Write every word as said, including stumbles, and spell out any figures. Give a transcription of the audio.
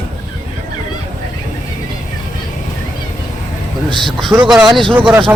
শুরু করা হয়নি, শুরু করার।